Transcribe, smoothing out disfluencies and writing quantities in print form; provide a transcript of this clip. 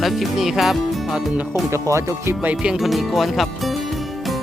แล้วคลิปนี้ครับพอตึงก็คงจะขอจบคลิปไว้เพียงเท่านี้ก่อนครับ